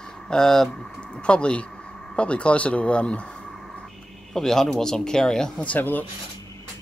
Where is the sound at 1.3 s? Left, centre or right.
Left.